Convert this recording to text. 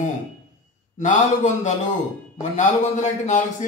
400. మరి 400 అంటే 4.